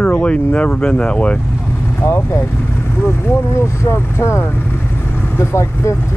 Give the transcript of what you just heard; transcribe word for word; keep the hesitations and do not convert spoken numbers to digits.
Literally never been that way. Oh, okay. Well, there's one real sharp turn that's like fifteen.